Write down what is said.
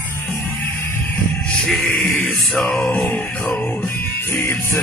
She's so cold, keeps